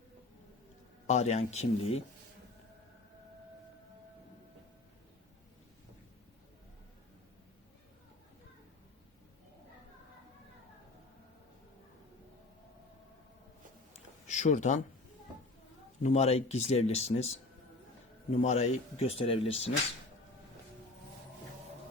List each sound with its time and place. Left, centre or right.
1.0 s a man's voice: left
13.9 s a sound: left
16.0 s a man's voice: left